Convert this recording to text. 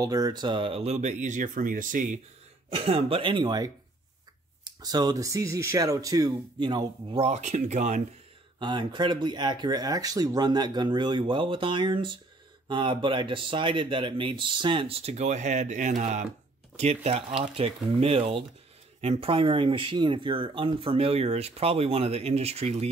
Older, it's a little bit easier for me to see. But anyway, so the CZ Shadow 2, you know, rocking gun, incredibly accurate. I actually run that gun really well with irons, but I decided that it made sense to go ahead and get that optic milled. And Primary Machine, if you're unfamiliar, is probably one of the industry